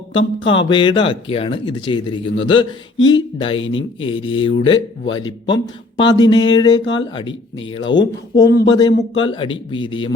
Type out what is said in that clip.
മൊത്തം കവേഡാക്കിയാണ് ഇത് ചെയ്തിരിക്കുന്നത്. ഈ ഡൈനിങ് ഏരിയയുടെ വലിപ്പം 17.25 അടി നീളവും 9.75 അടി വീതിയും.